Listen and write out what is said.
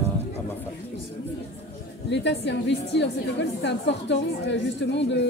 À Mafate. L'État s'est investi dans cette école, c'est important justement de